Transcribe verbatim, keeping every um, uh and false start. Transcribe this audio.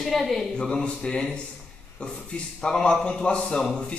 Mentira dele. Jogamos tênis. Eu fiz, tava uma pontuação, eu fiz.